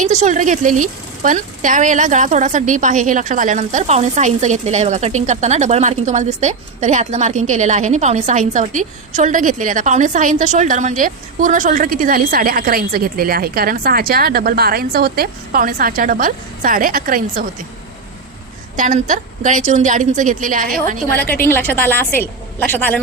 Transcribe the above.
Inch shoulder घेतलेली, पण त्यावेळेला गळा थोडासा डीप आहे हे लक्षात आल्यानंतर 5.75 इंच घेतलेलं आहे. बघा, कटिंग करताना डबल मार्किंग तुम्हाला दिसते, तर हे आतलं मार्किंग केलेलं आहे आणि 5.75 इंचावरती शोल्डर घेतलेले आहे. आता 5.75 इंच शोल्डर म्हणजे पूर्ण शोल्डर किती झाली? 11.5 इंच घेतलेले आहे, कारण 6च्या डबल 12 इंच होते, 5.75च्या डबल 11.5 इंच होते. त्यानंतर गळ्याची रुंदी 2.5 इंच घेतलेले आहे. तुम्हाला कटिंग लक्षात आला असेल, लक्षात आलं.